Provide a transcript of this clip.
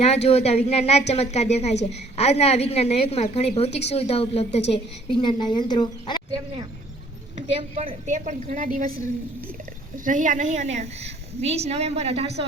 જ્યાં જુઓ ત્યાં વિજ્ઞાનના જ ચમત્કાર દેખાય છે. આજના વિજ્ઞાનના યુગમાં ઘણી ભૌતિક સુવિધાઓ ઉપલબ્ધ છે. વિજ્ઞાનના યંત્રો અને તે પણ ઘણા દિવસ રહ્યા નહીં અને 20 નવેમ્બર 1800.